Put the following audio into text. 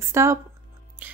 Stop.